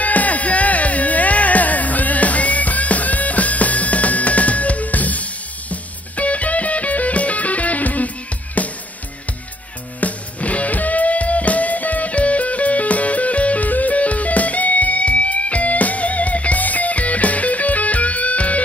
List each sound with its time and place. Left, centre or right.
0.0 s music: left
9.9 s music: left